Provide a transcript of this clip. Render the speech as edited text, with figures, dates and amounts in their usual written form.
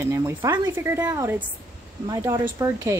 And we finally figured out it's my daughter's bird cage.